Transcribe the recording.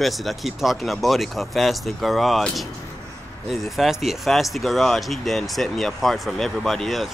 It. I keep talking about it because Fasty Garage. Is it Fasty? Fasty Garage. He then set me apart from everybody else.